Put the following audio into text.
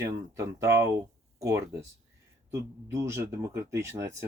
Тантау, Кордес. Тут дуже демократична ціна.